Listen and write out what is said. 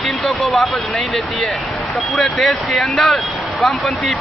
कीमतों को वापस नहीं लेती है तो पूरे देश के अंदर वामपंथी।